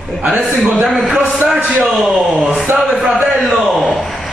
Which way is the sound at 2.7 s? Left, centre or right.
Right.